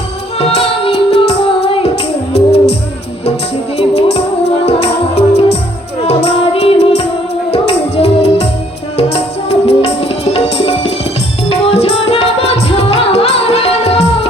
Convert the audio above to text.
আমি তোমায় কোনো দোষ দেব না, আমারই মতো তা চাবো না। বোঝো না বোঝো।